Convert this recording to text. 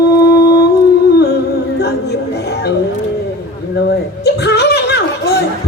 ง ทางยิ้มแล้ว เอ้ยยิ้มแล้วเว้ย จิบหายอะไรเล่า เฮ้ย